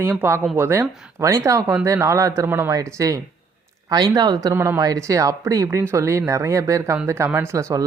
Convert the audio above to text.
பார்க்கும்போது வனிதாவுக்கு வந்து 4வது திருமணம் ஆயிடுச்சு, 5வது திருமணம் ஆயிடுச்சு, அப்படி இப்படின்னு சொல்லி நிறைய பேருக்கு வந்து கமெண்ட்ஸில் சொல்ல.